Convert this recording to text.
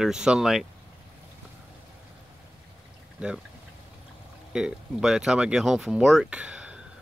There's sunlight. By the time I get home from work,